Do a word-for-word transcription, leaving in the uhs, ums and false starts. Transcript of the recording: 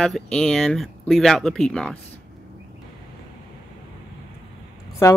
And leave out the peat moss. So I've